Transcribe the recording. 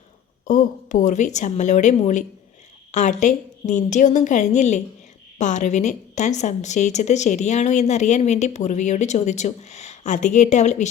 ഓ, പൂർവി ചമ്മലോടെ മൂളി. ആട്ടെ, നിന്റെ ഒന്നും കഴിഞ്ഞില്ലേ? പാറുവിന് താൻ സംശയിച്ചത് ശരിയാണോ എന്നറിയാൻ വേണ്ടി പൂർവിയോട് ചോദിച്ചു. അത് കേട്ട് അവൾ.